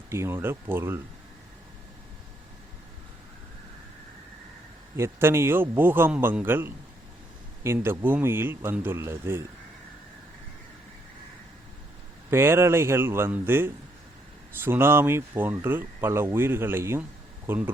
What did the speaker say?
பொருள். எத்தனையோ பூகம்பங்கள் இந்த பூமியில் வந்துள்ளது. பேரலைகள் வந்து சுனாமி போன்று பல உயிர்களையும் கொன்று.